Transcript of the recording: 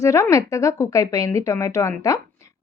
జర మెత్తగా కుక్ అయిపోయింది టొమాటో అంతా.